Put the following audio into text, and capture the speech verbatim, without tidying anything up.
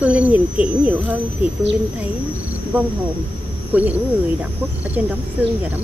Phương Linh nhìn kỹ nhiều hơn thì Phương Linh thấy vong hồn của những người đã khuất ở trên đống xương và đống.